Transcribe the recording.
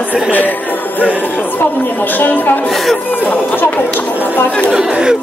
Spodnie na szelkach, czapeczka na barku.